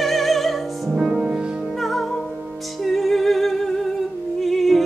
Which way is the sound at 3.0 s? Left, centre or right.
Centre.